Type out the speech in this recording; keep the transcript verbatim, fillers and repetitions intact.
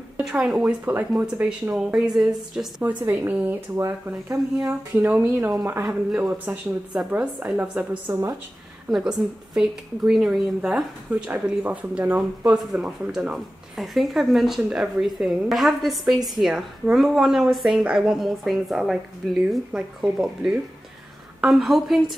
I try and always put like motivational phrases, just motivate me to work when I come here. If you know me, you know my, I have a little obsession with zebras. I love zebras so much. And I've got some fake greenery in there, which I believe are from Denom. Both of them are from Denom. I think I've mentioned everything. I have this space here. Remember when I was saying that I want more things that are like blue, like cobalt blue? I'm hoping to